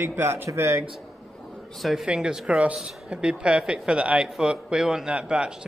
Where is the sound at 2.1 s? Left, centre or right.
Centre.